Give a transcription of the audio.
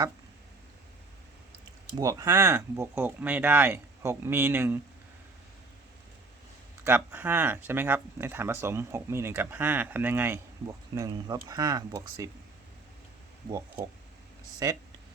บวก5บวก6ไม่ได้6มี1กับ5ใช่ไหมครับ ในฐานผสม6มี1กับ5ทำยังไง บวก1ลบ5บวก10บวก6เซต